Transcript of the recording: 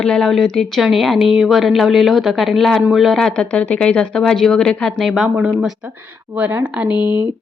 लावले होते चणे आणि वरण लावलेलं होतं, कारण लहान मुलं राहतात तर ते काही जास्त भाजी वगैरे खात नाही बा, म्हणून मस्त वरण आणि.